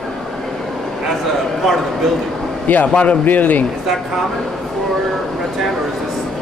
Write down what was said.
As a part of the building? Yeah, part of the building. Is that common for rattan, or is this?